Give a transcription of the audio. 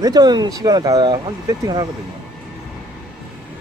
회전 시간을 다 세팅을 하거든요.